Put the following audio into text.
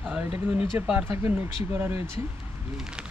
আর এটা কিন্তু নিচের পাড় থাকবে, নকশি করা রয়েছে।